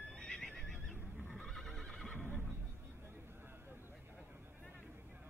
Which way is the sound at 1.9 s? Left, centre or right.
Centre.